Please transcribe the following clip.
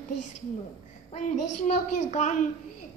This smoke. When this smoke is gone,